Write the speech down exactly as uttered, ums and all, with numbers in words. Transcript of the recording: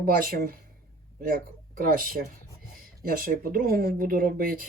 Побачимо, як краще. Я ще й по-другому буду робити.